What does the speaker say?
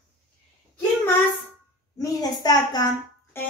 ¿Quién más, Miss, destaca?